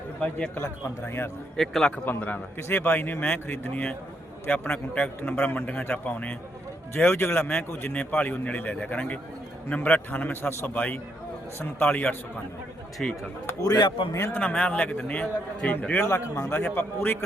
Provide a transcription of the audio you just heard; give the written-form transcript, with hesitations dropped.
بائی جی 1,15,000 دا۔ 1 لکھ 15 دا۔ کسے بائی نے مینہہ خریدنی ہے تے اپنا کانٹیکٹ نمبر منڈیاں چ آپاں آؤنے آ، جیہو جگلا مینہہ کو جنے بھالی اونے والی لے لیا کراں گے۔ نمبر 98722 47891۔ ٹھیک آ۔ پوری آپاں محنت نال مینہہ لے کے دینے آ۔ ٹھیک آ۔ 1.5 لکھ منگدا سی، آپاں پوری۔